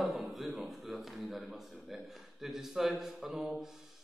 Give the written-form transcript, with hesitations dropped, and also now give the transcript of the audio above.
るともう随分複雑になりますよね。で、実際